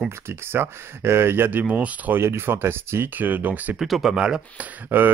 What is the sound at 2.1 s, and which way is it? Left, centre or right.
Speech, right.